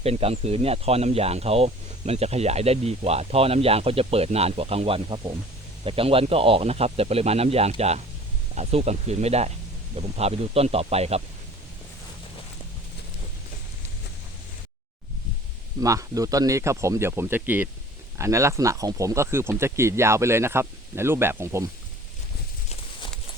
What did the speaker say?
เป็นกลางคืนเนี่ยท่อน้ำยางเขามันจะขยายได้ดีกว่า ท่อน้ำยางเขาจะเปิดนานกว่ากลางวันครับผม แต่กลางวันก็ออกนะครับ แต่ปริมาณน้ำยางจะ สู้กลางคืนไม่ได้ เดี๋ยวผมพาไปดูต้นต่อไปครับ มาดูต้นนี้ครับผมเดี๋ยวผมจะกรีดในลักษณะของผมก็คือผมจะกรีดยาวไปเลยนะครับ ในรูปแบบของผม